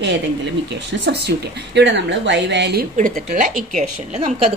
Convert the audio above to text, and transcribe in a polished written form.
ഏതെങ്കിലും equation substitute ചെയ്യാം. ഇവിടെ നമ്മൾ വൈ വാല്യൂ എടുത്തിട്ടുള്ള ഇക്വേഷനിൽ നമുക്കത്.